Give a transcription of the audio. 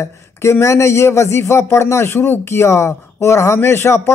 कि मैंने ये वजीफ़ा पढ़ना शुरू किया और हमेशा।